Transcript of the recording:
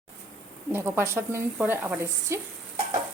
দেখো 5-7 মিনিট পরে আবার এসেছি।